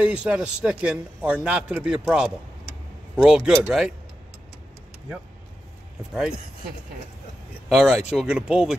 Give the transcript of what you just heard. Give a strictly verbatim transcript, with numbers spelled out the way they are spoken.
That are sticking are not gonna be a problem. We're all good, right? Yep. Right? All right, so we're gonna pull the